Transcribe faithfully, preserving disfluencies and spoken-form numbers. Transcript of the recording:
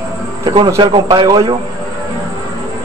¿Usted conoció al compadre Goyo?